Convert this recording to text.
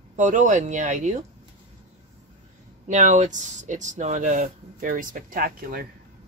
photo, and yeah, I do. Now it's not a very spectacular.